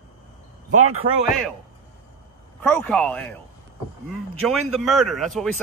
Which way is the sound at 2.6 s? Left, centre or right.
Centre.